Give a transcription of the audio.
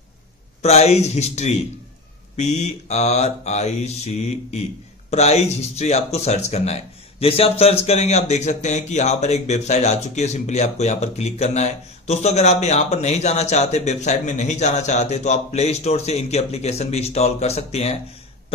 Price history, PRICE, price history आपको search करना है। जैसे आप सर्च करेंगे आप देख सकते हैं कि यहाँ पर एक वेबसाइट आ चुकी है। सिंपली आपको यहाँ पर क्लिक करना है। दोस्तों अगर आप यहाँ पर नहीं जाना चाहते, वेबसाइट में नहीं जाना चाहते, तो आप प्ले स्टोर से इनकी एप्लीकेशन भी इंस्टॉल कर सकते हैं।